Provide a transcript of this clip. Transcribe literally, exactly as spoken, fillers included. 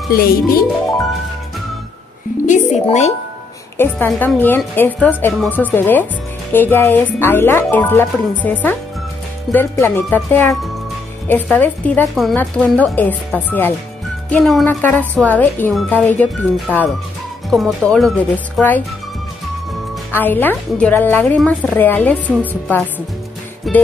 Lady y Sydney. Están también estos hermosos bebés. Ella es Ayla, es la princesa del planeta Tear. Está vestida con un atuendo espacial. Tiene una cara suave y un cabello pintado, como todos los bebés Cry. Ayla llora lágrimas reales sin su pase.